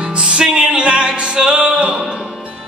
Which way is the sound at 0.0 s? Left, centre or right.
Right.